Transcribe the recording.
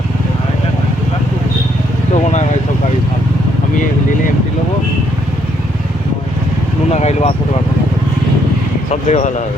তো মনে হয় সব গাড়ি ভালো। আমি নিলে এমটি নেবো, নুনা গাড়ি নেবো, আসতে পারবো না। সব থেকে ভালো হবে।